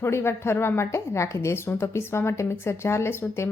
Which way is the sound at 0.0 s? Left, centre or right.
Left.